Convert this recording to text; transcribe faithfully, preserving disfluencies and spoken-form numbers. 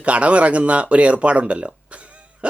കടമിറങ്ങുന്ന ഒരു ഏർപ്പാടുണ്ടല്ലോ.